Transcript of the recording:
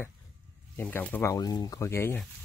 Em cầm cái bầu lên coi ghế nha.